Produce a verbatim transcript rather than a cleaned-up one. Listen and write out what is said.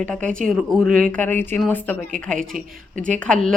टाकायची, उरळी करायची आणि मस्तपैकी खायची. जे खाल्लं.